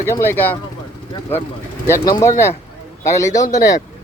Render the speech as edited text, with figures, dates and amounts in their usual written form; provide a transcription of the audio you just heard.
કેમ લાગ્યા? એક નંબર ને? તારે લઈ જાઉં ને તને?